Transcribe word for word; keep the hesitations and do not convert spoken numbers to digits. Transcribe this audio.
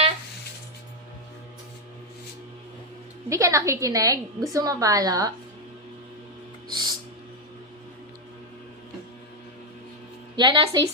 Hindi ka nakikinig? Gusto mapalo? Shh! Yana, say.